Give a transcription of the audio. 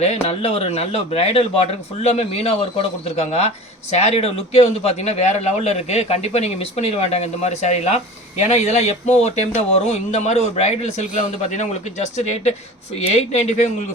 நல்ல ஒரு நல்ல பிரைடல் பார்டருக்கு ஃபுல்லாமே மீனா ஒர்க்கோட கொடுத்துருக்காங்க. சாரியோட லுக்கே வந்து பார்த்தீங்கன்னா வேறு லெவலில் இருக்குது. கண்டிப்பாக நீங்கள் மிஸ் பண்ணிட வேண்டாங்க இந்த மாதிரி சாரீலாம். ஏன்னா இதெல்லாம் எப்போ ஒரு டைம் தான் வரும். இந்த மாதிரி ஒரு பிரைடல் சில்கில் வந்து பார்த்தீங்கன்னா உங்களுக்கு ஜஸ்ட் ரேட்டு 895 உங்களுக்கு.